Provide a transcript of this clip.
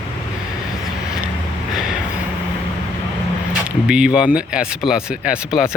B1 S plus, S plus.